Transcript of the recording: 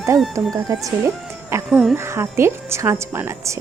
উত্তম কাকার ছেলে এখন হাতের ছাঁচ বানাচ্ছে।